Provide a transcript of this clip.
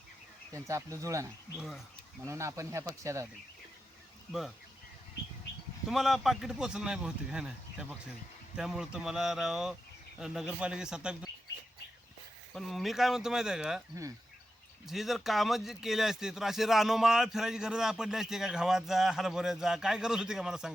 त्यांचं आपलं जुळणा, म्हणून आपण ह्या पक्षात आलो. बर, तुम्हाला पाकिट पोचलं नाही बहुतेक, है ना, त्या पक्षात, त्यामुळे तुम्हाला राव नगरपालिकेत सत्ता. पण मी काय म्हणतो माहिती आहे का, हे जर कामं जे केले असते तर असे रानोमाळ फिरायची गरज पडली असते का? गव्हाचा, हरभऱ्याचा काय गरज होती का, मला सांगा.